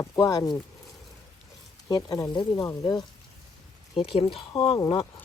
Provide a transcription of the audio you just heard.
บกว่าอัน เห็ดอันนั้นเด้อพี่น้องเด้อ เห็ดเข็มทองเนาะ